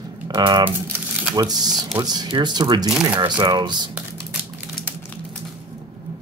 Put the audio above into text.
Here's to redeeming ourselves.